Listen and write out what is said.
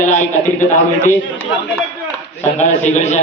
एक अतिरिक्त धाव मिळते. संघाला श्रीगणेश.